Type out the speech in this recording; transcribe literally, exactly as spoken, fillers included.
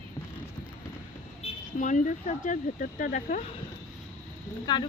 মণ্ডপ সজ্জার ভেতরটা দেখো, কারু।